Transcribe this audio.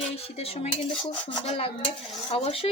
এই শীতের সময় কিন্তু খুব সুন্দর লাগবে অবশ্যই।